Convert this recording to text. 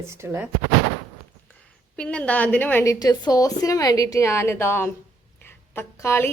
വെച്ചിട്ടുള്ളത്. പിന്നെന്താ, അതിന് വേണ്ടിയിട്ട് സോസിന് വേണ്ടിയിട്ട് ഞാനിതാ തക്കാളി.